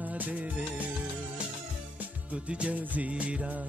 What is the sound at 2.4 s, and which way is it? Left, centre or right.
Speech, right.